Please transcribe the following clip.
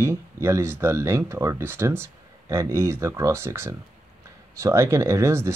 L is the length or distance, and A is the cross section. So I can arrange this.